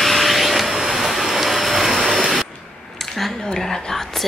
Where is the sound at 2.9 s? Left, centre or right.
Centre.